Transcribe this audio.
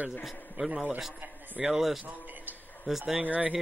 Is it? Where's my list? We got a list. This thing right here.